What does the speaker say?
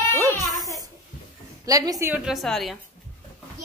Oops. Let me see your dress, Arya.